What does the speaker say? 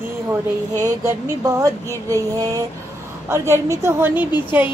हो रही है, गर्मी बहुत गिर रही है और गर्मी तो होनी भी चाहिए।